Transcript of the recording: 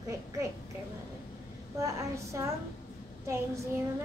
Great-great-grandmother. What are some things you remember?